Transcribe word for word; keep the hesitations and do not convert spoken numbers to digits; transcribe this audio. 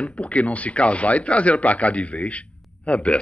Por que não se casar e trazer ela pra cá de vez? Ah,